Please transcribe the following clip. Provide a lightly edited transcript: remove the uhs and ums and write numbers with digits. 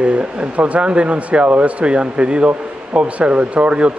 Entonces han denunciado esto y han pedido observatorio.